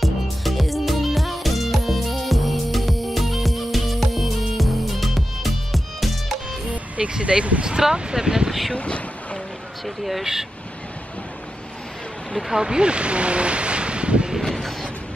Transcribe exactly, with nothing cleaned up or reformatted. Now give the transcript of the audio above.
It's midnight in L A. Ik zit even op het strand. We hebben net geshoot. En serieus, look how beautiful it is.